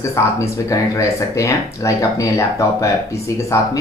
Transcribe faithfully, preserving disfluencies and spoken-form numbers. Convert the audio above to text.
के साथ में इसमें कनेक्ट रह सकते हैं, लाइक अपने लैपटॉप पीसी के साथ में।